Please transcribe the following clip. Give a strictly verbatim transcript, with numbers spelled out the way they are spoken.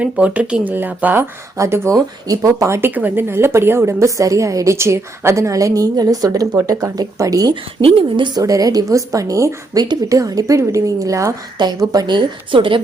போட்டிருக்கீங்களாப்பா? அதுவும் இப்போ பாட்டிக்கு வந்து நல்லபடியாக உடம்பு சரியாயிடுச்சு. அதனால நீங்களும் சுடரும் போட்ட கான்டாக்ட் படி நீங்கள் வந்து சுடரை டிவோர்ஸ் பண்ணி வீட்டு விட்டு அனுப்பி விடுவீங்களா? தயவு பண்ணி சுடரை.